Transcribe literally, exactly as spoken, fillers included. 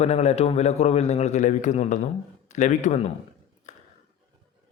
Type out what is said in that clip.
ഉൽപ്പന്നങ്ങൾ ഏറ്റവും വിലക്കുറവിൽ നിങ്ങൾക്ക് ലഭിക്കുന്നുണ്ടെന്നും ലഭിക്കുമെന്നും.